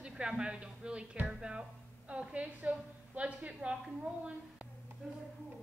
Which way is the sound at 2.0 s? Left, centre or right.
Right.